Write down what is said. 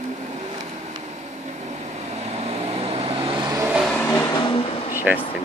Счастья.